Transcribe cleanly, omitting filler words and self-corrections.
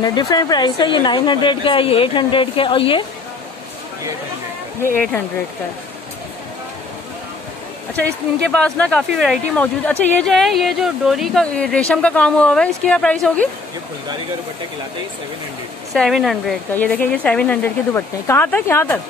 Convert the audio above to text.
Different price है, ये 900 का है, ये 800 का है और ये 800 का है। अच्छा, इनके पास ना काफ़ी वैरायटी मौजूद है। अच्छा, ये जो है, ये जो डोरी का, ये रेशम का काम हुआ हुआ है, इसकी क्या प्राइस होगी? ये फुलकारी का दुपट्टा खिलाते हैं 700। 700 का। ये देखिए, ये 700 के दुपट्टे हैं। कहाँ तक? यहाँ तक?